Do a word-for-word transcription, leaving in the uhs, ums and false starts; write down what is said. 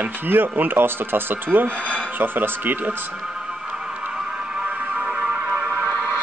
Hier und aus der Tastatur. Ich hoffe, das geht jetzt.